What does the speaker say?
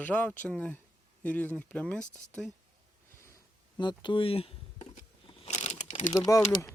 Ржавчини і різних плямистостей на туї. І добавлю.